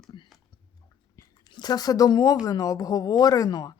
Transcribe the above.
Це все домовлено, обговорено.